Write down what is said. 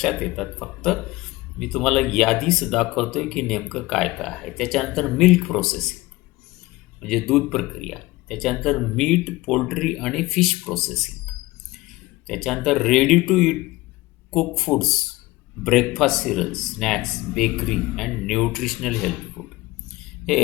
लक्षात येतात. फक्त मी तुम्हाला यादीच दाखवतोय की नेमकं काय काय आहे. त्याच्यानंतर मिल्क प्रोसेसिंग म्हणजे दूध प्रक्रिया. त्याच्यानंतर मीट, पोल्ट्री आणि फिश प्रोसेसिंग. त्याच्यानंतर ready to eat cook foods, breakfast cereals, snacks, bakery and nutritional health food. हे.